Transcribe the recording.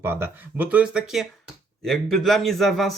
Upada. Bo to jest takie jakby dla mnie zaawansowane.